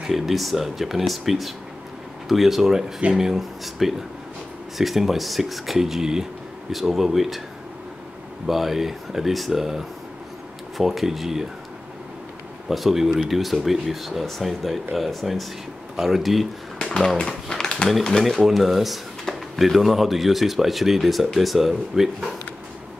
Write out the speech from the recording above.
Okay, this Japanese Spitz, 2 years old, right? Female Spitz, 16.6 kg, is overweight by at least 4 kg. But so we will reduce the weight with Science RD. Now, many, many owners, they don't know how to use this, but actually there's a weight.